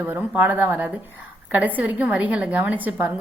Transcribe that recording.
வரும், பாடதான் வராது. கடைசி வரைக்கும் வரிகளை கவனிச்சு பாருங்க.